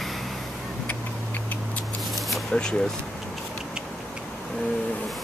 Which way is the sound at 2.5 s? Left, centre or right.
Centre.